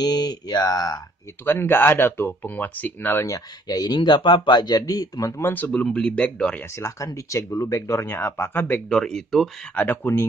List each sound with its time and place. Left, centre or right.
0.0 s speech: left
1.4 s speech: left
3.1 s speech: left
5.4 s speech: left
5.7 s speech: centre
6.6 s speech: left
8.8 s speech: centre
9.8 s speech: left